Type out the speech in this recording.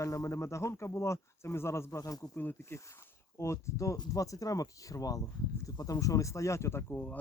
У мене медогонка була, це ми зараз з братом купили такі. От, то 20 рамок їх рвало. Тому що вони стоять отако.